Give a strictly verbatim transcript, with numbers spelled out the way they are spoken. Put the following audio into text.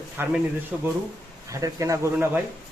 ফার্মের নিজস্ব গরু, হাটের কেনা গরু না ভাই।